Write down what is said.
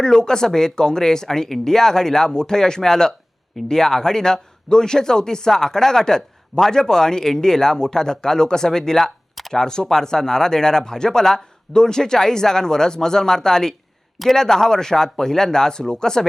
लोकसभेत काँग्रेस आणि इंडिया आघाडीला मोठं यश मिळालं. इंडिया आघाडीनं 234चा आकडा गाठत भाजप आणि एनडीएला मोठा धक्का लोकसभेत दिला. 400 पारचा नारा देणाऱ्या भाजपला 240 जागांवरच मजल मारता आली. गेल्या 10 वर्षात पहिल्यांदाच लोकसभेत.